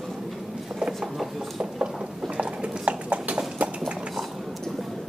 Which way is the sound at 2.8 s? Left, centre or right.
Right.